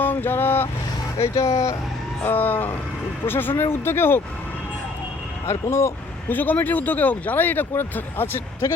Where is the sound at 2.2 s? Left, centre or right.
Left.